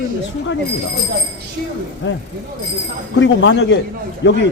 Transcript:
있는 순간입니다. 네. 그리고 만약에 여기.